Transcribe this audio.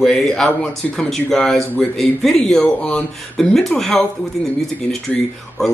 I want to come at you guys with a video on the mental health within the music industry, or